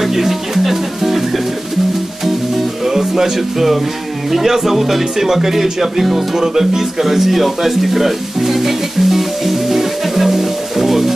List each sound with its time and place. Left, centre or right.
0.0 s music: centre
2.2 s music: centre
2.9 s speech: centre
6.7 s music: centre